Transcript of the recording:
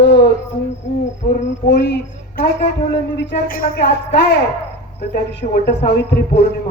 कुंकू, पुरणपोळी, काय काय ठेवलं. मी विचार केला की आज काय आहे, तर त्या दिवशी वटसावित्री पौर्णिमा.